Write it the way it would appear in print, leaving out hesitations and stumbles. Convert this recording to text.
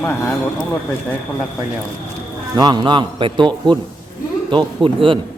มาหารถ เอารถไปไส เขาลักไปแล้ว น้อง น้อง ไปโต๊ะพุ้น โต๊ะพุ้นเอิ้น